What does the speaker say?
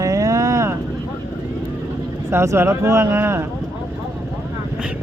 อ่ะ สาวสวยรถพ่วงอ่ะ